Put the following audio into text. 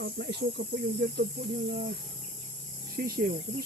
At naisuka po yung bertod po niyo na sisiw. Kumusta?